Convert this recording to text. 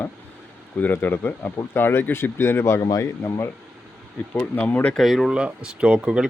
കുതിരത്തടത്ത്. അപ്പോൾ താഴേക്ക് ഷിഫ്റ്റ് ചെയ്തതിന്റെ ഭാഗമായി നമ്മൾ ഇപ്പോൾ നമ്മുടെ കയ്യിലുള്ള സ്റ്റോക്കുകൾ.